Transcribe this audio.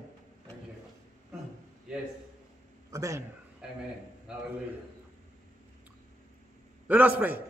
Thank you. Yes. Amen. Amen. Hallelujah. Let us pray.